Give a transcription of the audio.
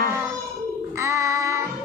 A.